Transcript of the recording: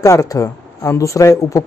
अर्थ आणि दुसरा आहे.